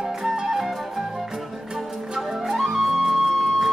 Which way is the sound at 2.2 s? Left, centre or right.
Centre.